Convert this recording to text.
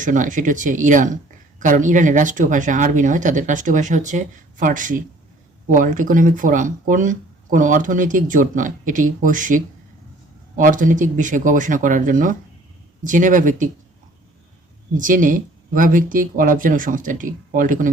নয়, সেটি হচ্ছে ইরান। কারণ ইরানের রাষ্ট্রীয় ভাষা আরবি নয়, তাদের রাষ্ট্রীয় ভাষা হচ্ছে ফার্সি। World economic forum কোনো অর্থনৈতিক জোট নয়, এটি বৈশ্বিক অর্থনৈতিক বিষয়ে গবেষণা করার জন্য জেনেভা ভিত্তিক অলাভজনক সংস্থাটি ওয়ার্ল্ড ইকোনমিক।